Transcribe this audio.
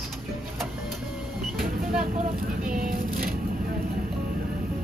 こちらコロッケです。